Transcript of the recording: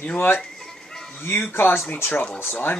You know what? You caused me trouble, so I'm